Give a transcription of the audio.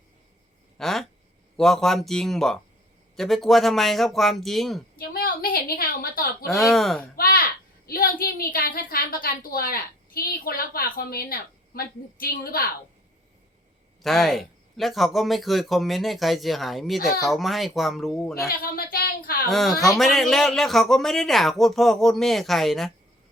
ฮะกลัวความจริงบ่จะไปกลัวทำไมครับความจริง ยังไม่เห็นมีใครออกมาตอบกูเลย เออ ว่าเรื่องที่มีการคัดค้านประกันตัวน่ะ ที่คนรักป่าคอมเมนต์น่ะ มันจริงหรือเปล่า ใช่ และเขาก็ไม่เคยคอมเมนต์ให้ใครเสียหาย มีแต่เขามาให้ความรู้นะ มีแต่เขามาแจ้งข่าว เออเขาไม่ได้แล้วเขาก็ไม่ได้ด่าโคตรพ่อโคตรแม่ใครนะ